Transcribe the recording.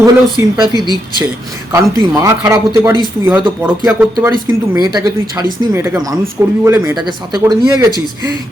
হলেও সিম্প্যাথি দিচ্ছে, কারণ তুই মা খারাপ হতে পারিস, তুই হয়তো পরকীয়া করতে পারিস, কিন্তু মেয়েটাকে তুই ছাড়িসনি, মেয়েটাকে মানুষ করবি বলে মেয়েটাকে সাথে করে নিয়ে গেছিস।